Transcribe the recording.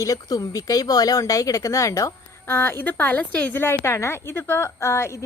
തുമ്പിക്കൈ പോലെ ഉണ്ടായി കിടക്കുന്നത് കണ്ടോ. ഇത് പല സ്റ്റേജിലായിട്ടാണ്. ഇതിപ്പോ.